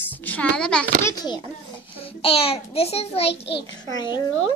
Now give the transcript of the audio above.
Try the best you can. And this is like a triangle.